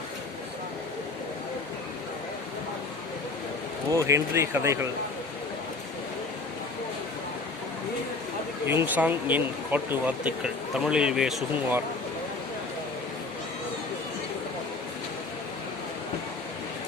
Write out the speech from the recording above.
ஓ. Henry கதைகள். யுங்சாங்-இன் காட்டு வாத்துக்கள். தமிழில் வே. சுகுமார்.